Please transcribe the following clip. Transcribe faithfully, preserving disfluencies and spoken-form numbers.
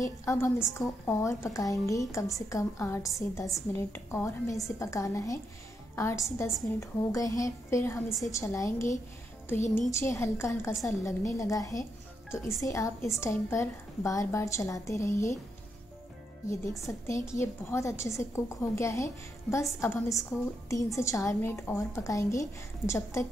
अब हम इसको और पकाएंगे कम से कम आठ से दस मिनट और हमें इसे पकाना है। आठ से दस मिनट हो गए हैं। फिर हम इसे चलाएंगे तो ये नीचे हल्का हल्का सा लगने लगा है। तो इसे आप इस टाइम पर बार बार चलाते रहिए। ये देख सकते हैं कि ये बहुत अच्छे से कुक हो गया है। बस अब हम इसको तीन से चार मिनट और पकाएंगे जब तक।